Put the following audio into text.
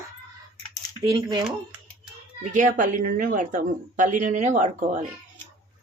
దీనికి మేము విజయ పల్లి నూనె వాడతాము. పల్లి నూనెనే వాడుకోవాలి.